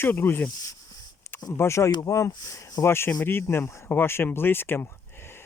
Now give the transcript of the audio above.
Що, друзі, бажаю вам, вашим рідним, вашим близьким.